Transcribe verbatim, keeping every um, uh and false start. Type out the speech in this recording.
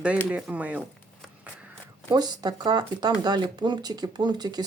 Daily Mail. Ось така, і там далі пунктики, пунктики.